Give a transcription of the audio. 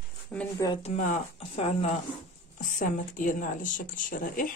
من بعد ما فعلنا السمك ديالنا على شكل شرائح.